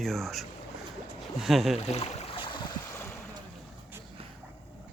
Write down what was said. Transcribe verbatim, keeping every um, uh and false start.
Diyor.